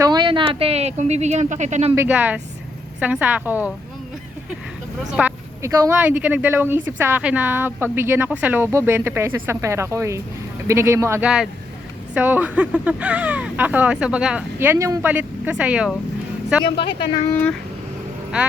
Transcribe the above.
So ngayon ate, kung bibigyan pa kita ng bigas, isang sako. Ikaw nga, hindi ka nagdalawang isip sa akin na pagbigyan ako sa lobo, 20 pesos lang pera ko eh. Binigay mo agad. So, ako, so baga, yan yung palit ko sa'yo. So, bigyan pa kita ng